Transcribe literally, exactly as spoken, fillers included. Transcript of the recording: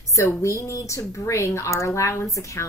So we need to bring our allowance account.